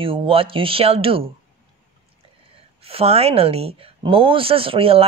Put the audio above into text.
You what you shall do." Finally, Moses realized.